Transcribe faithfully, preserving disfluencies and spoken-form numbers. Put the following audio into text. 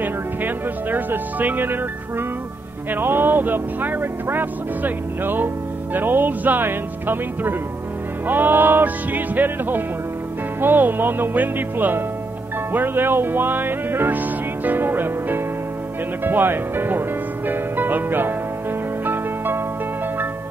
In her canvas, there's a singing in her crew, and all the pirate crafts of Satan know that old Zion's coming through. Oh, she's headed homeward, home on the windy flood, where they'll wind her sheets forever in the quiet ports of God.